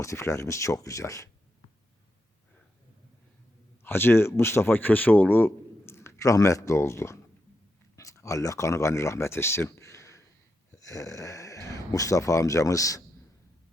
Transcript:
Motiflerimiz çok güzel. Hacı Mustafa Köseoğlu rahmetli oldu. Allah kanı kanı rahmet etsin. Mustafa amcamız.